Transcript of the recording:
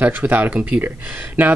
Touch without a computer. Now,